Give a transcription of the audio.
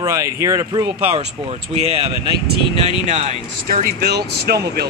Right, here at Approval Power Sports, we have a 1999 Sturdy-Built snowmobile